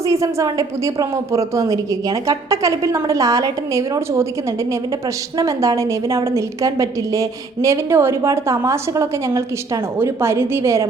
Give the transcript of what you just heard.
Season 7-ന്റെ പുതിയ promo പുറത്തു വന്നിരിക്കുകയാണ്. കട്ടക്കലിപ്പിൽ നമ്മുടെ ലാലേട്ടൻ നെവിനോട് ചോദിക്കുന്നുണ്ട്, നെവിന്റെ പ്രശ്നം എന്താണ്, നെവിൻ അവിടെ നിൽക്കാൻ പറ്റില്ലേ, നെവിന്റെ ഒരുപാട് തമാശകളൊക്കെ ഞങ്ങൾക്ക് ഇഷ്ടമാണ്, ഒരു പരിധി വരെ.